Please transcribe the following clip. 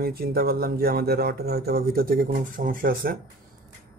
চিন্তা করলাম যে আমাদের রাউটার হয়তো বা ভিতর থেকে কোনো সমস্যা আছে।